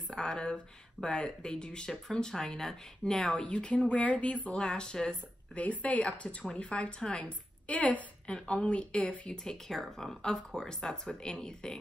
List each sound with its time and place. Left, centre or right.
0.1 s speech: centre
3.3 s speech: left
4.6 s speech: left
5.6 s a woman's voice: left
9.3 s speech: centre